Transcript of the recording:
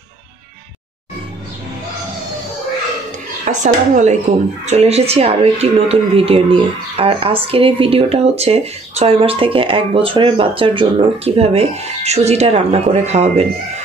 আসসালামু আলাইকুম, চলে এসেছি আরও একটি নতুন ভিডিও নিয়ে। আর আজকের এই ভিডিওটা হচ্ছে 6 মাস থেকে 1 বছরের বাচ্চার জন্য কিভাবে সুজিটা রান্না করে খাওয়াবেন।